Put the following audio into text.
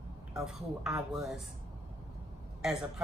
Of who I was as a